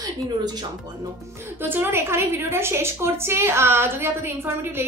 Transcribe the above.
নিম্নরুচি সম্পন্ন। তো চলুন এখানেই ভিডিওটা শেষ করছি। যদি আপনাদের ইনফরমেটিভ লেগে